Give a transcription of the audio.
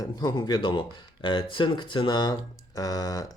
No wiadomo, cynk, cyna,